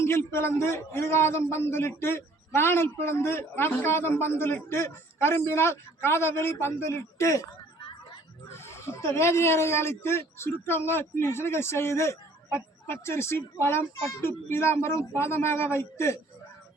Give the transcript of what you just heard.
மூங்கில் பிளந்து இருகாதம் பந்தலிட்டு, நாணல் பிளந்து நாற்காதம் பந்தலிட்டு, கரும்பினால் காதவெளி பந்தலிட்டு, சுத்த வேதியரை அழைத்து சுருக்கங்கள் சிறுக செய்து பச்சரிசி பழம் பட்டு பீதாம்பரம் பாதமாக வைத்து.